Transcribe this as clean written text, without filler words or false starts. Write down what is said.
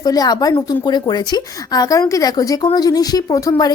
ফেলে আবার নতুন করে করেছি। কারণ কি দেখো, যে কোনো জিনিসই প্রথমবারে।